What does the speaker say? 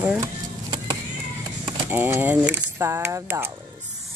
And it's $5.